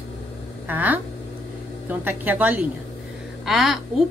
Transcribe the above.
Tá? Então, tá aqui a golinha. O